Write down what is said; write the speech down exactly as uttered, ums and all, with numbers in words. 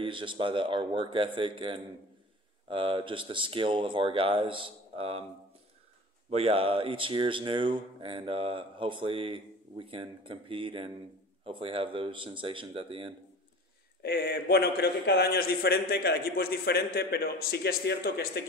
Just by the, our work ethic and uh, just the skill of our guys. Um, but yeah, each year's new, and uh, hopefully we can compete and hopefully have those sensations at the end. Eh, bueno, creo que cada año es diferente, cada equipo es diferente, pero sí que es cierto que este equipo